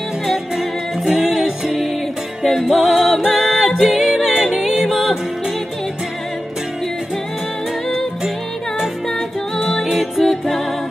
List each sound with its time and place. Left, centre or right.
0.3 s music: centre
3.0 s a capella: centre
4.9 s music: centre
9.8 s music: centre